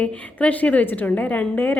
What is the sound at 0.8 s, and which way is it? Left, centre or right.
Speech, left.